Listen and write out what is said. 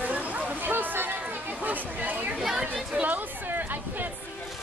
Closer. Closer. I can't see.